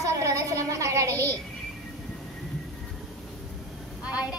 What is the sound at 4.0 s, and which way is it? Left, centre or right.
Vehicle, centre.